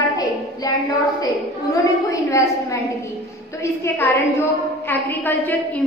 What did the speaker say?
थे, लैंडलॉर्ड थे, उन्होंने कोई इन्वेस्टमेंट की, तो इसके कारण जो एग्रीकल्चर।